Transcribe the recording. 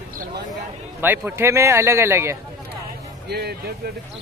भाई पुट्ठे में अलग अलग है। ये।